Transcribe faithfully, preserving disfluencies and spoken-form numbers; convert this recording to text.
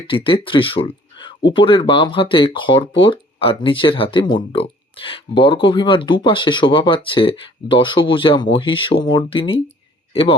একটিতে ত্রিশূল। উপরের বাম হাতে খড়পর আর নিচের হাতে মুন্ড। বর্গভীমার দুপাশে শোভা পাচ্ছে দশভুজা মহিষমর্দিনী এবং।